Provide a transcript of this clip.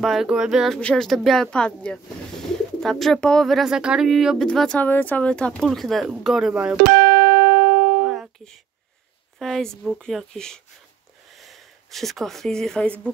Małe gołębie, aż myślałem, że ten biały padnie. Ta przy połowy raz nakarmił i obydwa całe ta pulchne gory mają. O, jakiś Facebook, jakiś. Wszystko Facebook.